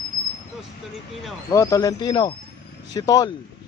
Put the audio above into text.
Tos Tolentino. Oh, Tolentino. Si Tol.